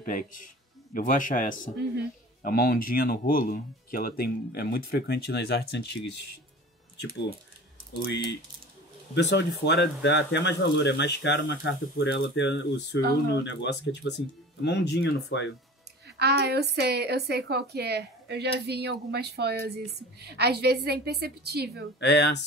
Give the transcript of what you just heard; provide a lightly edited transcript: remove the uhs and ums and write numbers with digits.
Packs. Eu vou achar essa. É uma ondinha no rolo que ela tem. É muito frequente nas artes antigas. Tipo, o pessoal de fora dá até mais valor. É mais caro uma carta por ela ter o swirl no negócio, que é tipo assim, uma ondinha no foil. Ah, eu sei qual que é. Eu já vi em algumas foils isso. Às vezes é imperceptível. É.